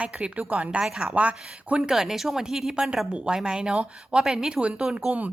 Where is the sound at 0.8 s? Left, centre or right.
Centre.